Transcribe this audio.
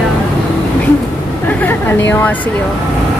Annyeonghaseyo.